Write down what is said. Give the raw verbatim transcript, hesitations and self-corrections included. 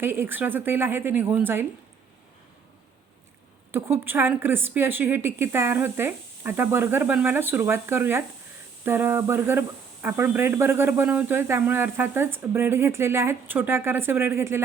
काही एक्स्ट्राचं तेल आहे ते निघून जाईल. तर खूप छान क्रिस्पी अशी ही टिक्की तयार होते. आता बर्गर बनवायला सुरुवात करूयात. तर बर्गर आपण ब्रेड बर्गर बनवतोय, त्यामुळे अर्थातच ब्रेड घेतलेले आहेत, छोट्या आकाराचे ब्रेड घेतलेले.